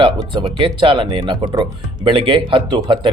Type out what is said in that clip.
ಉತ್ಸವಕ್ಕೆ ಚಾಲನೆಯನ್ನ ಕೊಟ್ಟರು. ಬೆಳಗ್ಗೆ 10:10.